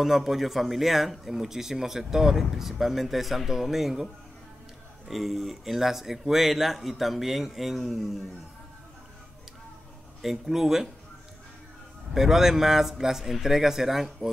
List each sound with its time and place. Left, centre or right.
0.0 s a man's voice: centre
10.2 s a man's voice: centre
12.1 s a man's voice: centre